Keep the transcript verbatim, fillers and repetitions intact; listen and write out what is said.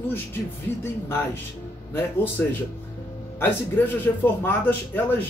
Nos dividem mais, né? Ou seja, as igrejas reformadas, elas